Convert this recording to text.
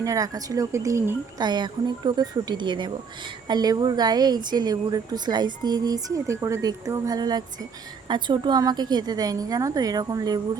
রাখা ছিল, ওকে দিইনি, তাই এখন একটু ওকে ফ্রুটি দিয়ে দেবো। আর লেবুর গায়ে এই যে লেবুর একটু স্লাইস দিয়ে দিয়েছি, এতে করে দেখতেও ভালো লাগছে। আর ছোটু আমাকে খেতে দেয়নি জানো তো, এরকম লেবুর।